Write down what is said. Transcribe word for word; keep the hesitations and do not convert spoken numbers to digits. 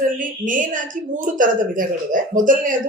ಇದರಲ್ಲಿ ಮೇನ್ ಆಗಿ ಮೂರು ತರದ ವಿಧಗಳಿವೆ. ಮೊದಲನೆಯದು.